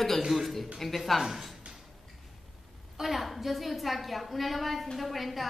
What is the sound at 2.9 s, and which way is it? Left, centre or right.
A woman's voice, centre.